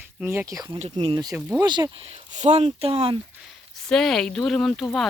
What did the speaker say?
Ніяких ми тут мінусів. Боже, фонтан! Все, йду ремонтувати.